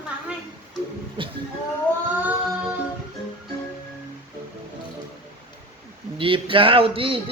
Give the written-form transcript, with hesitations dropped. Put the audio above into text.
มาให้ โอ้ หยิบข้าวที่